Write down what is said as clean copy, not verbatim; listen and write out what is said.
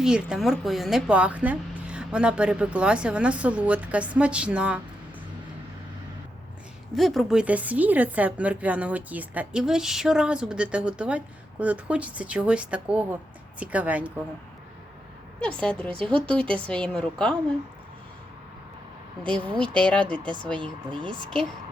Вірте, морквою не пахне, вона перепеклася, вона солодка, смачна. Випробуйте свій рецепт морквяного тіста, і ви щоразу будете готувати, коли от хочеться чогось такого цікавенького. Ну все, друзі, готуйте своїми руками, дивуйте і радуйте своїх близьких.